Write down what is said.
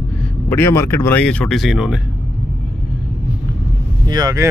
बढ़िया मार्केट बनाई है छोटी सी इन्होंने। ये आ गए।